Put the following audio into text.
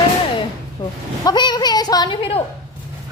อ มาพี่ มาพี่ ไอ้ช้อนอยู่พี่ดุ